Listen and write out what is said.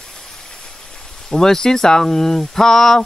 我们欣赏它。